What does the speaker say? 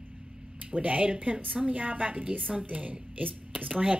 With the Eight of Pentacles, some of y'all about to get something. It's going to happen.